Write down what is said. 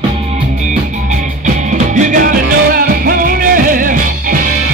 You gotta know how to pony.